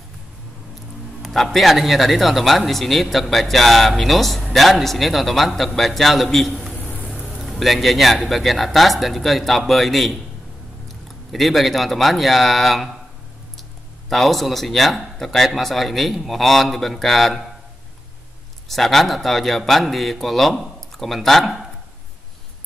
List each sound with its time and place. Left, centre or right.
1.2 s speech: centre
6.7 s a sound: left
7.2 s a sound: centre
8.3 s speech: centre
11.3 s speech: centre
18.7 s speech: centre